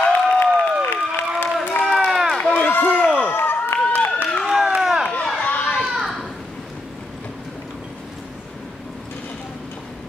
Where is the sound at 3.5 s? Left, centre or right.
Left.